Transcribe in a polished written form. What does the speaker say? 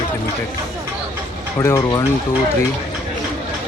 Limited. ನೋಡಿ, ಅವರು 1, 2, 3.